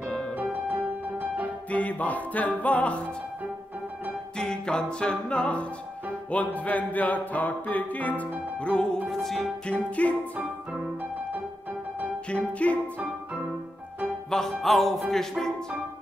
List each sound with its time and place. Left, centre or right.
0.4 s music: right
1.7 s music: left
4.4 s music: centre
9.0 s music: centre
9.7 s music: left
12.3 s music: left
14.3 s music: centre